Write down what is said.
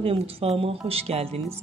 Ve mutfağıma hoş geldiniz.